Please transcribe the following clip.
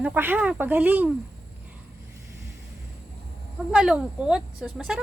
Ano ka ha? Pagaling. Huwag malungkot. Sus, masarap.